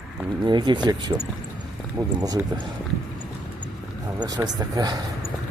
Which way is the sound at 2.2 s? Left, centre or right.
Centre.